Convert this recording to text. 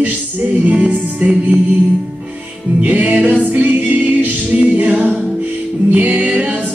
Издали, не разглядишь меня, не.